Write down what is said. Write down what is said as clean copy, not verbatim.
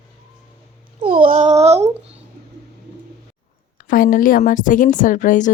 Wow! Finally আমার second সারপ্রাইজও।